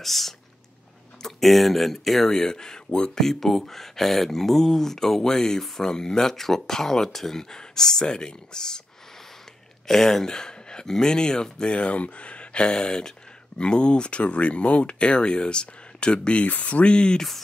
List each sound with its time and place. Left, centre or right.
0.0 s speech: centre
3.3 s speech: centre
9.8 s speech: centre
10.2 s speech: centre
11.6 s speech: left
12.6 s speech: centre
16.4 s speech: left